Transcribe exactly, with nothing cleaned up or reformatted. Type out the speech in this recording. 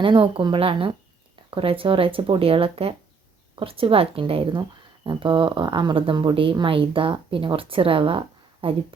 അങ്ങനെ നോക്കുമ്പോഴാണ് കുറേശ്ശെ കുറേശ്ശെ പൊടികളൊക്കെ കുറച്ച് ബാക്കിയുണ്ടായിരുന്നു. അപ്പോൾ അമൃതം പൊടി, മൈദ, പിന്നെ കുറച്ച് റവ, അരി.